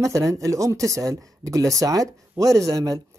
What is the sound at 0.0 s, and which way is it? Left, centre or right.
Speech, right.